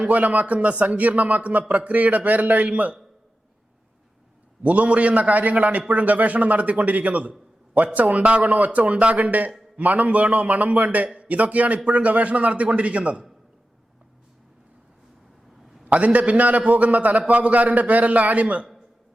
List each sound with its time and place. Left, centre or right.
0.0 s speech: right
4.6 s speech: right
15.8 s speech: right